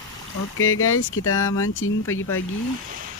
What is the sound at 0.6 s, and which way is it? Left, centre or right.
Speech, left.